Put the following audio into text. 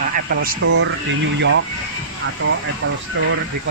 Apple Store di New York atau Apple Store di